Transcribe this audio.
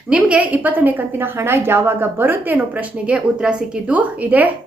ನಿಮ್ಗೆ 20ನೇ ಕಂತಿನ ಹಣ ಯಾವಾಗ ಬರುತ್ತೆ ಅನ್ನೋ ಪ್ರಶ್ನೆಗೆ ಉತ್ತರ ಸಿಕ್ಕಿದ್ದು ಇದೇ.